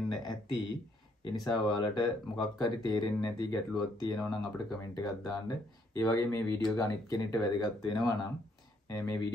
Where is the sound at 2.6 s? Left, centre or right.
Centre.